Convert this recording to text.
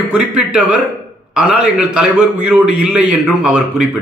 குறிப்பிட்டவர், ஆனால் எங்கள் தலைவர் உயிரோடு இல்லை என்றும் அவர் குறிப்பிட்டார்.